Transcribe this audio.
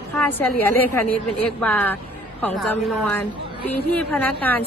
ค่าเฉลี่ยเลขคณิตเป็น x bar ของจำนวนปีที่พนักงาน